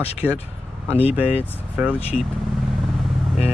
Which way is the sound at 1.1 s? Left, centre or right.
Centre.